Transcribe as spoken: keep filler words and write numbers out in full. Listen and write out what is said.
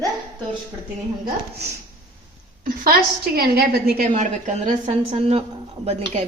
ತೋರಿಸ್ಬಿಡ್ತೀನಿ ಹಂಗ. ಫಸ್ಟಿಗೆ ಎಣ್ಗಾಯಿ ಬದ್ನಿಕಾಯಿ ಮಾಡ್ಬೇಕಂದ್ರೆ ಸಣ್ಣ ಸಣ್ಣ ಬದ್ನಿಕಾಯಿ.